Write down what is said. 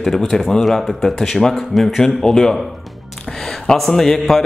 Bu telefonu rahatlıkla taşımak mümkün oluyor. Aslında yekpare